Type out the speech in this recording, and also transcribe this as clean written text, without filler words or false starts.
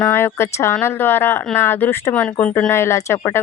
నా యొక్క ఛానల్ ద్వారా నా అదృష్టం అనుకుంటున్నా ఇలా చెప్పటం.